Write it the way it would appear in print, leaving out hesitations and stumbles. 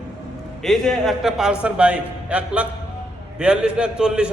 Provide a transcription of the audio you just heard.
এই যে একটা পালসার বাইক 1,42,000 না 40।